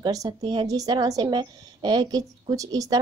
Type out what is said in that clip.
कर सकते हैं। जिस तरह से मैं कुछ इस तरह।